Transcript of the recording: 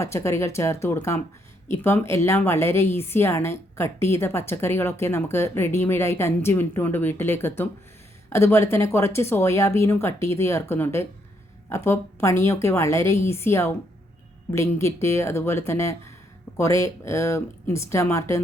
പച്ചക്കറികൾ ചേർത്ത് കൊടുക്കാം. ഇപ്പം എല്ലാം വളരെ ഈസിയാണ്. കട്ട് ചെയ്ത പച്ചക്കറികളൊക്കെ നമുക്ക് റെഡിമെയ്ഡായിട്ട് 5 മിനിറ്റ് കൊണ്ട് വീട്ടിലേക്കെത്തും. അതുപോലെ തന്നെ കുറച്ച് സോയാബീനും കട്ട് ചെയ്ത് ചേർക്കുന്നുണ്ട്. അപ്പോൾ പണിയൊക്കെ വളരെ ഈസിയാവും. ബ്ലിങ്കിറ്റ്, അതുപോലെ തന്നെ കുറേ ഇൻസ്റ്റാമാർട്ട്.